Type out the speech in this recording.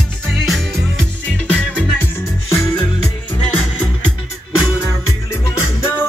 Say, she's very nice. She's a lady. What I really want to know.